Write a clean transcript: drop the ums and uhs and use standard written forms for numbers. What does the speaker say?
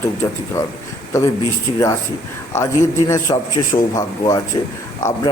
জাতিকা হবে। তবে বৃশ্চিক রাশি আজকের দিনে সবচেয়ে সৌভাগ্য আছে। আপনার।